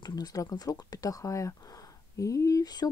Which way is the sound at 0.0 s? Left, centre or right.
Left.